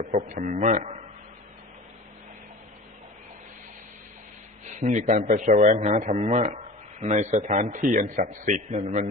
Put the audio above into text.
พบธรรมะ มีการไปแสวงหาธรรมะในสถานที่อันศักดิ์สิทธิ์นั่นมัน